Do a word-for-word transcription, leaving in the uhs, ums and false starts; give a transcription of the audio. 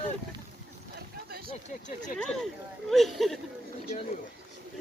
Çek çek çek çek.